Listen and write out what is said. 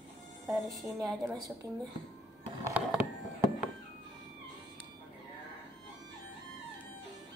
Dari sini aja masukinnya.